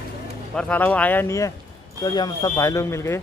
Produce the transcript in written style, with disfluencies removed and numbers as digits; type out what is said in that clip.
पर साला वो आया नहीं है। तो अभी हम सब भाई लोग मिल गए।